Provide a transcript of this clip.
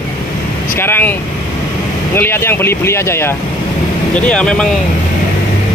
Sekarang ngelihat yang beli-beli aja ya. Jadi ya memang.